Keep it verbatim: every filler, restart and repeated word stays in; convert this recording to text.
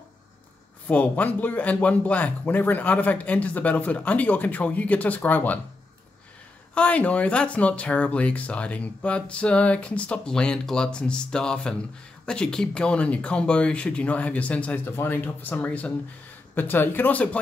For one blue and one black, whenever an artifact enters the battlefield under your control, you get to scry one. I know, that's not terribly exciting, but uh, can stop land gluts and stuff and let you keep going on your combo should you not have your Sensei's Divining Top for some reason. But uh, you can also play